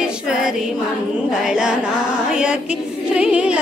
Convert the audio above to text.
Mangalanayaki Shri.